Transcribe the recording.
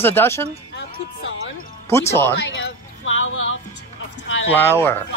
Is it Dachshund? Putson. Putson. Like a flower of Thailand. Flower.